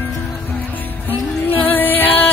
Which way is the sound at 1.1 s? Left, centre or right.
Left.